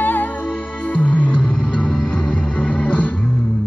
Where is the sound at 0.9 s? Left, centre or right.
Left.